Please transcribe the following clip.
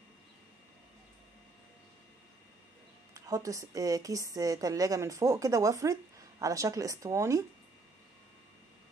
أحط كيس تلاجة من فوق كده وافرد على شكل اسطواني.